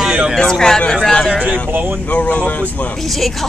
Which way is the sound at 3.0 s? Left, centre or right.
Centre.